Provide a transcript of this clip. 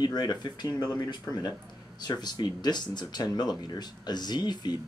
Rate of 15 millimeters per minute, surface feed distance of 10 millimeters, a Z feed